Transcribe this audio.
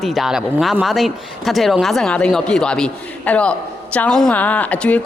တည်ထားတယ်ပေါ့။5သိန်းထပ်ထဲတော့55သိန်းတော့ပြည့်သွားပြီ။အဲ့တော့ကျောင်းကအကျွေး